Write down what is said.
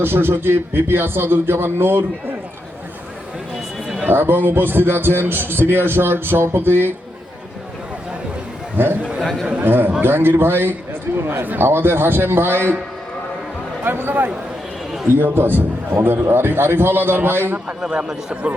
সদস্য সচিব ভিপি আসাদুজ্জামান নূর এবং উপস্থিত আছেন সিনিয়র সভাপতি হ্যাঁ হ্যাঁ জাহাঙ্গীর ভাই, আমাদের হাসেম ভাই, ইয়ে তো আছে আমাদের আরিফ হাওলাদার ভাই।